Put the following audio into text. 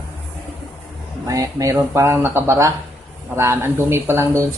Mayroon parang nakabara. Marami, ang dumi pa lang doon.